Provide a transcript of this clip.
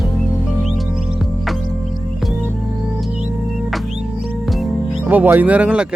അപ്പോൾ വൈകുന്നേരങ്ങളിലൊക്കെ